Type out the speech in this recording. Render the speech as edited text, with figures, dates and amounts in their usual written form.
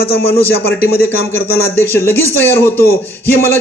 माणूस या पार्टीमध्ये काम करताना अध्यक्ष लगेच तयार होतो, हे मला.